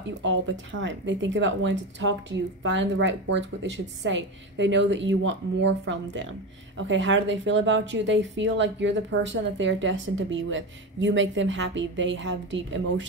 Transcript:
You all the time. They think about wanting to talk to you, find the right words, what they should say. They know that you want more from them. Okay, how do they feel about you? They feel like you're the person that they are destined to be with. You make them happy. They have deep emotions.